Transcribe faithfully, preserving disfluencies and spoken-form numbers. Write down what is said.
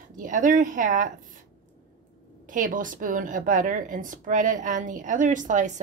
The other half tablespoon of butter and spread it on the other slice.